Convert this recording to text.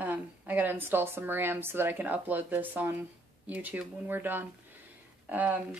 I gotta install some RAM so that I can upload this on YouTube when we're done.